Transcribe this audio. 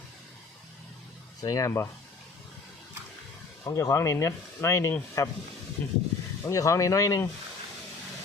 สวยงามบ่ ของเจ้าของนี่เน็ตน้อยหนึ่งครับ ของเจ้าของนี่น้อยหนึ่ง